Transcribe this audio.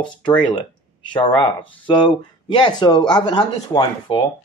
Australia, Shiraz. So, yeah, so I haven't had this wine before.